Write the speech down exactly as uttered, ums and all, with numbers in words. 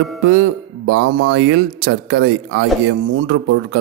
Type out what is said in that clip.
பருப்பு, பாமாயில், சர்க்கரை ஆகிய மூன்று பொருட்கள்.